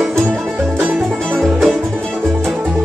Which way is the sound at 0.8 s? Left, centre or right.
Right.